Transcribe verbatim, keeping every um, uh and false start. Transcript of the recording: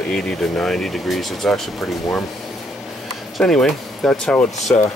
eighty to ninety degrees. It's actually pretty warm. So anyway, that's how it's uh,